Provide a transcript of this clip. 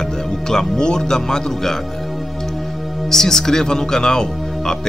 O Clamor da Madrugada. Se inscreva no canal, aperte.